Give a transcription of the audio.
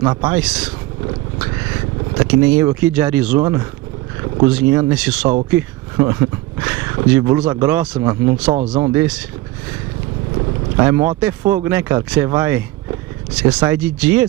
Na paz? Tá que nem eu aqui de Arizona, cozinhando nesse sol aqui. De blusa grossa, mano, num solzão desse. Aí moto é fogo, né, cara? Que você vai, você sai de dia.